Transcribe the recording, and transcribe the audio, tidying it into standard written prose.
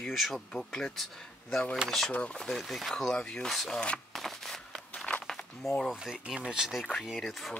Usual booklets. That way they could have used more of the image they created for.